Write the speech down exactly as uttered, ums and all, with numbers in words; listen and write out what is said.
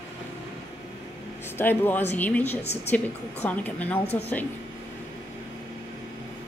Stabilizing image, that's a typical Konica Minolta thing.